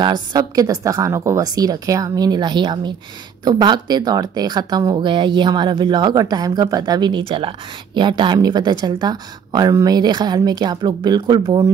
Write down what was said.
सब के दस्तरखानों को वसी रखे, आमीन इलाही आमीन। तो भागते दौड़ते ख़त्म हो गया ये हमारा व्लॉग और टाइम का पता भी नहीं चला, या टाइम नहीं पता चलता। और मेरे ख़याल में कि आप लोग बिल्कुल बोर।